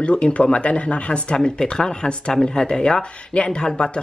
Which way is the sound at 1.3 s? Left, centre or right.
Left.